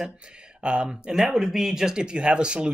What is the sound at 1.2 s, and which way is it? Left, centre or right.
Speech, centre.